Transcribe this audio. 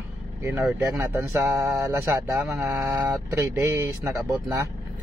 Gin-order naton sa Lazada, mga 3 days nag-abot na.